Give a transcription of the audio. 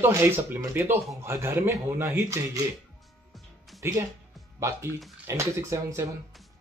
तो है ही सप्लीमेंट, ये तो घर में होना ही चाहिए, ठीक है। बाकी MK677।